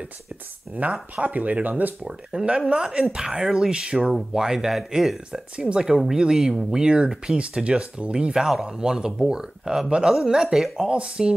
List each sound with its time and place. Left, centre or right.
0.8 s speech: right
2.0 s speech: centre
3.2 s speech: centre